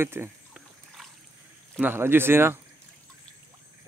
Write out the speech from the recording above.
Nah, laju sini.